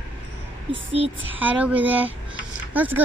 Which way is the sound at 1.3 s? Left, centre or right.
Centre.